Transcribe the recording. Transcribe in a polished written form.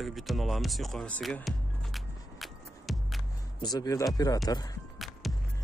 Beton olamiz yuqorisiga. Biz bu yerda operator.